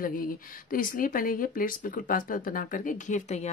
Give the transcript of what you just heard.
लगेगी। तो इसलिए पहले ये प्लेट्स बिल्कुल पास पास बना करके घेर तैयार।